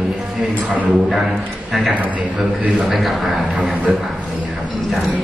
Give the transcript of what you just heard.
ให้มีความรู้ด้านการทำเพลงเพิ่มขึ้นแล้วค่อยกลับมาทำงานเบื้องหลังอะไรเงี้ยครับจริงจัง